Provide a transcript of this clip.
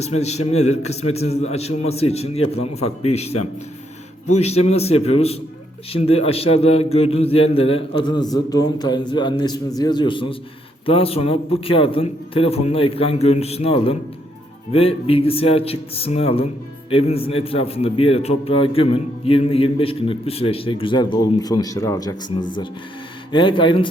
Kısmet işlemi nedir? Kısmetinizin açılması için yapılan ufak bir işlem. Bu işlemi nasıl yapıyoruz? Şimdi aşağıda gördüğünüz yerlere adınızı, doğum tarihinizi ve anne isminizi yazıyorsunuz. Daha sonra bu kağıdın telefonla ekran görüntüsünü alın ve bilgisayar çıktısını alın. Evinizin etrafında bir yere toprağa gömün. 20-25 günlük bir süreçte güzel ve olumlu sonuçları alacaksınızdır. Eğer ki ayrıntı